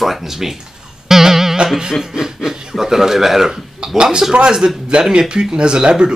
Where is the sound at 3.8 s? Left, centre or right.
Right.